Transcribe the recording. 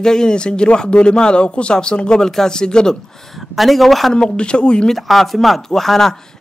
Inaysan jirin wax duulimaad oo ku saabsan gobolkaasi Gedo. Aniga waxaan Muqdisho u yimid caafimaad, waxaana.